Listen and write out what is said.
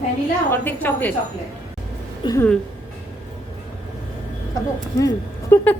Vanilla, অর্ধেক chocolate. Chocolate. হুম। খাবো। হুম।